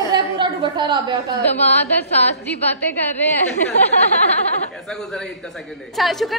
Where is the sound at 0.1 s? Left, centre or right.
Centre.